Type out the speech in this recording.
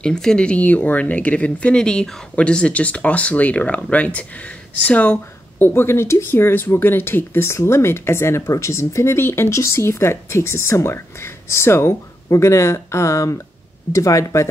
infinity or negative infinity, or does it just oscillate around, right? So what we're going to do here is we're going to take this limit as n approaches infinity and just see if that takes us somewhere. So we're going to divide by the